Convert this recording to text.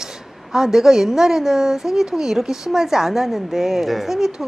아, 내가 옛날에는 생리통이 이렇게 심하지 않았는데 생리통이